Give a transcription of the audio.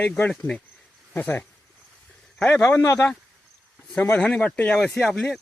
काही गळत नाही, असं आहे. हाय भावांनो, आता समाधानी वाटते यावर्षी आपले.